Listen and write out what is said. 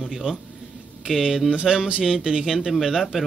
Murió, que no sabemos si era inteligente en verdad, pero.